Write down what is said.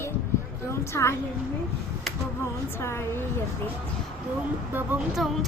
Doğum tarihimi babamın tarihi yazayım. Babamın doğum